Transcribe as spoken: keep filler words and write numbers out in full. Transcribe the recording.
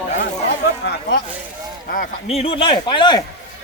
อ่าเกาะ อ่านี่รูดเลยไปเลย